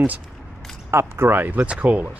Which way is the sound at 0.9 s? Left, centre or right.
Right.